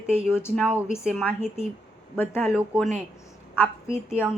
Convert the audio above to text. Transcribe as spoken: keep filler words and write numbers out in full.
તે યોજનાઓ વિશે માહિતી બધા લોકોને આપવી તે.